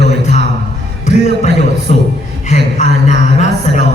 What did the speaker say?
โดยธรรมเพื่อประโยชน์สุขแห่งอาณาราษฎร